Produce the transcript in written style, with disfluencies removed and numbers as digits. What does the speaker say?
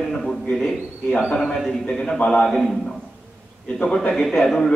පුද්ගලයෙක් ඒ අතරමැද හිටගෙන බලාගෙන ඉන්නවා. එතකොට ගෙට ඇතුල්.